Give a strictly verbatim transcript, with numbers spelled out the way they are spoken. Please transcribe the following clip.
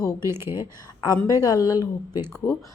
ಹೋಗಲಿಕ್ಕೆ ಅಂಬೆಗಾಲಿನಲ್ಲಿ ಹೋಗಬೇಕು.